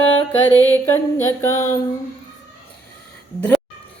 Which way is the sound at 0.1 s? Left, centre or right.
Left.